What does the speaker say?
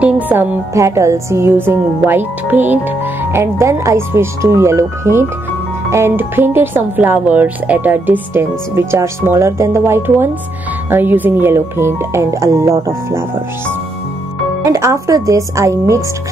Some petals using white paint, and then I switched to yellow paint and painted some flowers at a distance which are smaller than the white ones using yellow paint and a lot of flowers. And after this I mixed